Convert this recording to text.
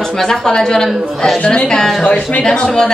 خوشمزه خاله جانم درست کرد. دست شما.